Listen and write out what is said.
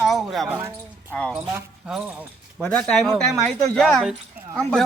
આવો હુરાબા, આવો. આવો આવો. બધા ટાઈમો ટાઈમ આવી તો ગયા આમ.